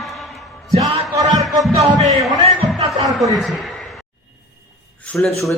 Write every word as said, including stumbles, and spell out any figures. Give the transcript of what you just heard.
যা করার করতে হবে, অনেক অত্যাচার করেছে। শুনলেন শুভেন্দু।